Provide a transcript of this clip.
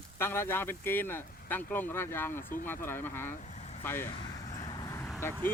ตั้งราดยางเป็นเกณฑ์อ่ะตั้งกล้องราดยางอะสูงมาเท่าไหร่มาหาไฟอ่ะ จากพื้น